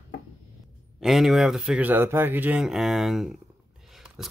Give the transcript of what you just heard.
And you have the figures out of the packaging, and let's